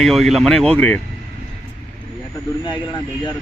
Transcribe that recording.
ಹೋಗಿಲ್ಲ, ಮನೆಗೆ ಹೋಗ್ರಿ. ಯಾಕೆ ದುಡಿಮೆ ಆಗಿಲ್ಲ, ನಾನು ಬೇಜಾರು.